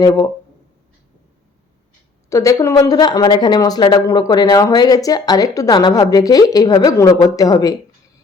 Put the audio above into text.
নেব। তো দেখুন বন্ধুরা, আমার এখানে মশলাটা গুঁড়ো করে নেওয়া হয়ে গেছে। আর একটু দানা ভাব রেখেই এইভাবে গুঁড়ো করতে হবে।